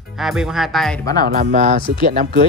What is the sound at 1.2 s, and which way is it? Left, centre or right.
Speech, right.